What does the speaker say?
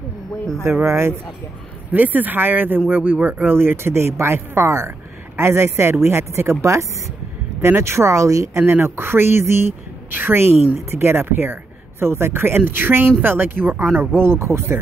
The ride. This is higher than where we were earlier today by far. As I said, we had to take a bus, then a trolley, and then a crazy train to get up here. So it was like, and the train felt like you were on a roller coaster.